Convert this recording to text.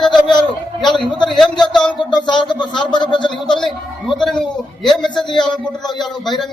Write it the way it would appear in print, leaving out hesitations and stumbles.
గారు ఇవాళ యువతను ఏం చేద్దాం అనుకుంటున్నావు? సారపాక ప్రజలు యువతని నువ్వు ఏం మెసేజ్ చేయాలనుకుంటున్నావు? ఇవాళ బహిరంగ.